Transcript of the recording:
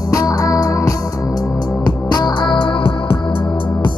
(no speech)